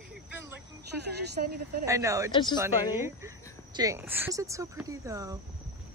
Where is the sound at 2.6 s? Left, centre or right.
Centre.